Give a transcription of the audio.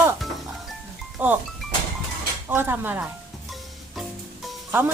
โอ้ โอ้ทำอะไร ขอมือ